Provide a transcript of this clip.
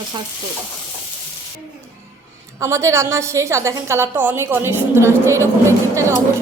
Serve করবো। আমাদের রান্না শেষ। আর দেখেন কালারটা অনেক অনেক সুন্দর আসছে। এরকম রেসিপি চাইলে অবশ্যই।